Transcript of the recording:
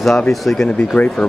It's obviously going to be great for